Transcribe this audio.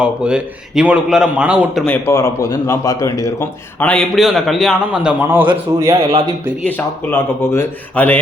போகுது, இவங்களுக்குள்ளார மன ஒற்றுமை எப்போ வரப்போகுதுன்னு பார்க்க வேண்டியது இருக்கும். ஆனால் எப்படியோ அந்த கல்யாணம் அந்த மனோகர் சூர்யா எல்லாத்தையும் பெரிய ஷாக்குள்ளாக்க போகுது. அதில்.